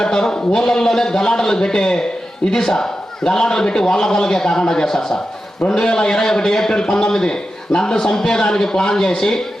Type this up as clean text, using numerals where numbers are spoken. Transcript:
పెడతారు. ఊళ్ళల్లోనే గలాటలు పెట్టి ఇది సార్, గలాటలు పెట్టి వాళ్ళకే కాకుండా చేస్తారు సార్. 2021 ఏప్రిల్ 19 నన్ను చంపేదానికి ప్లాన్ చేసి